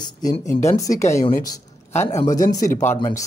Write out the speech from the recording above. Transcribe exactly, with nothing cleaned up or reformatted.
In intensive care units and emergency departments.